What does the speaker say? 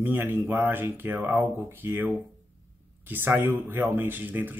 Minha linguagem, que é algo que saiu realmente de dentro.